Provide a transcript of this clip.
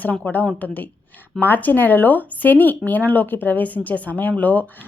కూడా ఉంటుంది. మార్చి నెలలో శని మీనంలోకి ప్రవేశించే సమయంలో.